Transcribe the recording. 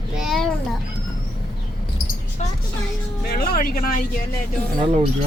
വേണ്ട. വെള്ളം ഒഴിക്കണമായിരിക്കും അല്ലേ? വെള്ളം ഒഴിക്കും.